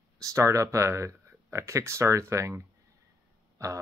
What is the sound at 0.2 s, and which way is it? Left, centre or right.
Speech, right.